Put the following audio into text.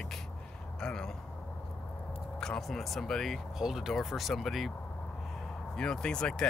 I don't know, compliment somebody, hold a door for somebody, you know, things like that.